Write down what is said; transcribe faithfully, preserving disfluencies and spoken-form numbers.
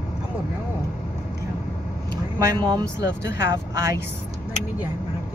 เอาหมดแล้วเหรอ Yeah. My moms love to have ice. นั่นไม่ใหญ่มา